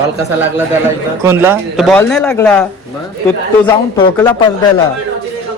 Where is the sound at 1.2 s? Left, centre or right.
Centre.